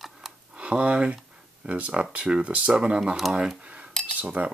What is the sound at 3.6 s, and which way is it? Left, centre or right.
Cutlery, right.